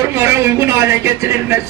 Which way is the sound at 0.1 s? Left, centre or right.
Right.